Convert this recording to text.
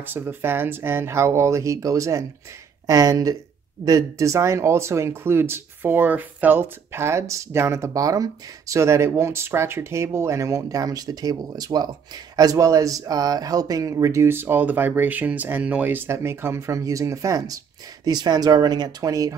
Of the fans and how all the heat goes in. And the design also includes 4 felt pads down at the bottom so that it won't scratch your table and it won't damage the table as well as helping reduce all the vibrations and noise that may come from using the fans. These fans are running at 2800